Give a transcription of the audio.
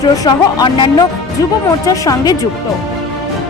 সহ অন্যান্য যুব মোর্চার সঙ্গে যুক্ত।